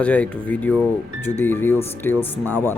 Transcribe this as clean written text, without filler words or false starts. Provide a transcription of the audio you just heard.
যায় একটু ভিডিও যদি রিলস টিলস না বানাই।